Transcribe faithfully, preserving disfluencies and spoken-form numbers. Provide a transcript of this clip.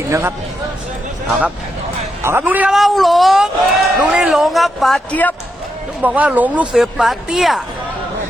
นะครับ เอาครับ เอาครับลูกนี้ครับเอาหลงลูกนี้หลงครับป่าเจี๊ยบต้องบอกว่าหลงลูกเสือป่าเตี้ย